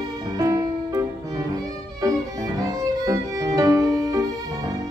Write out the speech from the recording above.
(no speech)